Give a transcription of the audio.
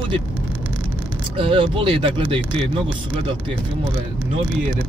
Ljudi vole da gledaju te, mnogo su gledali te filmove novije.